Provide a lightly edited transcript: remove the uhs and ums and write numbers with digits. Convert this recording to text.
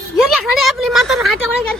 ಇರ್ಲಕ್ ನಡಿ ಅಪ್ಪ, ನಿಮ್ಮ ಅಂತ ಆಟಗಳಿಗೆ.